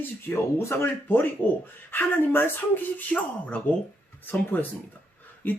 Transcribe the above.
섬기십시오. 우상을 버리고 하나님만 섬기십시오. 라고 선포했습니다.